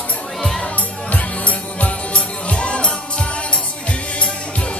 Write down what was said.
Bring a little bottle, but you hold on tight. It's a here.